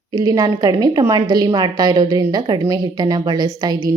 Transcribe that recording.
ಇಲ್ಲಿ ನಾನು ಕಡಿಮೆ ಪ್ರಮಾಣದಲ್ಲಿ ಮಾಡ್ತಾ ಇರೋದ್ರಿಂದ ಕಡಿಮೆ ಹಿಟ್ಟನ್ನು ಬಳಸ್ತಾ ಇದ್ದೀನಿ.